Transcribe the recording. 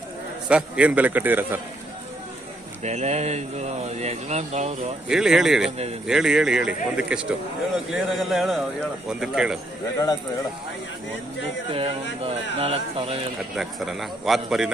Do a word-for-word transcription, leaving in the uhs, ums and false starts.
Sir, ಏನ್ ಬೆಲೆ ಕಟ್ಟಿದ್ದೀರಾ sir? ಬೆಲೆ ಇದು ಯಜಮಾನ್ರವರು. ಹೇಳಿ ಹೇಳಿ ಹೇಳಿ ಹೇಳಿ ಹೇಳಿ ಹೇಳಿ, ಒಂದಕ್ಕೆಷ್ಟು? ಒಂದಕ್ಕೆ ಹೇಳು. ಒಂದಕ್ಕೆ ಒಂದು ಹದಿನಾಲ್ಕು ಸಾವಿರ. ಹದಿನಾಲ್ಕು ಸಾವಿರನಾ? ವಾತ್ ಪರಿನಾ?